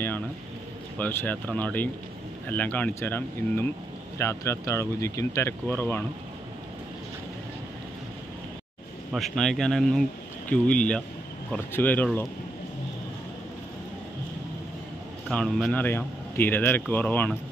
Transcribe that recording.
ആണ്. അപ്പോൾ ക്ഷേത്രനടയും എല്ലാം കാണിച്ചു തരാം. ഇന്നും രാത്രി അത്താഴപൂജയ്ക്കും തിരക്ക് കുറവാണ്. ഭക്ഷണം കഴിക്കാനൊന്നും ക്യൂ ഇല്ല, കുറച്ച് പേരുള്ളൂ. കാണുമ്പോൾ തന്നെ അറിയാം തീരെ തിരക്ക് കുറവാണ്.